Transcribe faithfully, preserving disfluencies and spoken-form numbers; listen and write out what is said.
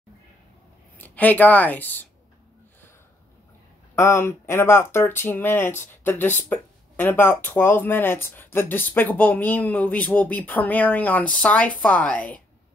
Hey guys. Um, in about thirteen minutes, the Desp- in about twelve minutes, the Despicable Me movies will be premiering on Sci-Fi.